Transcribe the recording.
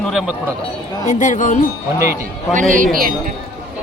180 ಕೊಡೋದು. ఎంత బౌలు? 180. 180 అంట.